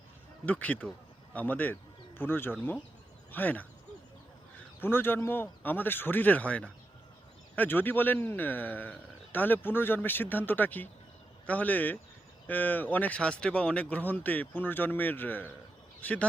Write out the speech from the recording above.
দুঃখিত, আমাদের পুনর্জন্ম হয় না। পুনর্জন্ম আমাদের শরীরের হয় না। হ্যাঁ, যদি বলেন তাহলে পুনর্জন্মের সিদ্ধান্তটা কি, তাহলে অনেক শাস্ত্রে বা অনেক গ্রন্থে পুনর্জন্মের সিদ্ধান্ত।